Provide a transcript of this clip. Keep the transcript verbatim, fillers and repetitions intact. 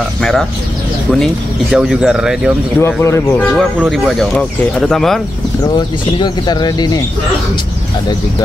Merah, kuning, hijau juga ready Om. dua puluh ribu. dua puluh ribu aja Om. Oke, ada tambahan? Terus di sini juga kita ready nih. Ada juga.